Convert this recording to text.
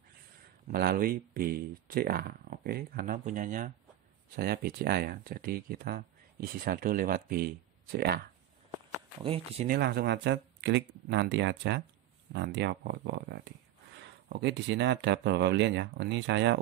melalui BCA. Oke, karena punyanya saya BCA ya. Jadi kita isi saldo lewat BCA. Oke, di sini langsung aja klik nanti aja. Nanti apa-apa tadi. Oke, di sini ada beberapa pilihan ya. Ini saya.